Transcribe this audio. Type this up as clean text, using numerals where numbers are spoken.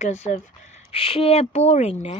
Because of sheer boringness.